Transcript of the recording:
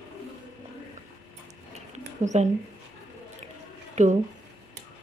1 2।